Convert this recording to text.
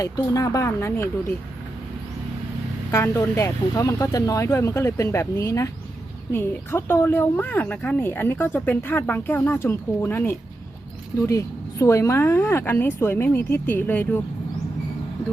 ตู้หน้าบ้านนะนี่ดูดิ การโดนแดดของเขามันก็จะน้อยด้วยมันก็เลยเป็นแบบนี้นะ นี่เขาโตเร็วมากนะคะ นี่ อันนี้ก็จะเป็นธาตุบางแก้วหน้าชมพูนะนี่ ดูดิ สวยมาก อันนี้สวยไม่มีที่ติเลยดู